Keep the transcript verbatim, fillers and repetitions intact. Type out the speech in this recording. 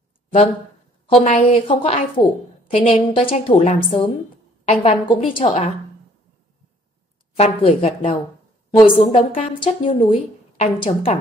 Vâng, hôm nay không có ai phụ, thế nên tôi tranh thủ làm sớm. Anh Văn cũng đi chợ à? Văn cười gật đầu, ngồi xuống đống cam chất như núi, anh chống cằm.